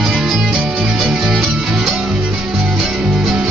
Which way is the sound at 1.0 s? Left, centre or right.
Centre.